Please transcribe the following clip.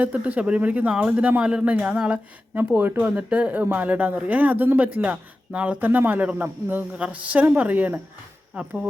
ശബരിമലയ്ക്ക് നാളെ എന്തിനാ മാലയിടണേ, ഞാൻ നാളെ പോയിട്ട് വന്നിട്ട് മാലയിടാന്ന് പറയും. അതൊന്നും പറ്റില്ല, നാളെ തന്നെ മാലയിടണം എന്ന് കർശനം പറയുകയാണ്. അപ്പോൾ.